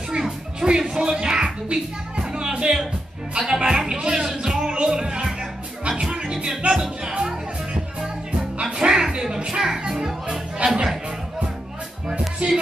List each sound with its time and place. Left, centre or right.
0.2 s music: centre
3.3 s speech: centre
4.5 s music: centre
6.7 s speech: centre
8.0 s music: centre
12.4 s music: right